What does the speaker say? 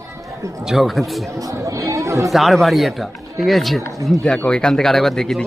জগৎ শেঠ, তার বাড়ি এটা, ঠিক আছে। দেখো এখান থেকে আরেকবার দেখিয়ে দিচ্ছি।